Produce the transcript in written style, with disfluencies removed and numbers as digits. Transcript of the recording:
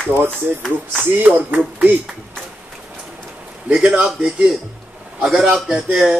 तौर से group C और ग्रुप डी। लेकिन आप देखिए, अगर आप कहते हैं।